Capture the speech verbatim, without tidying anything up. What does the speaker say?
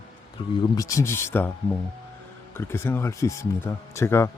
그리고 이건 미친 짓이다, 뭐 그렇게 생각할 수 있습니다. 제가.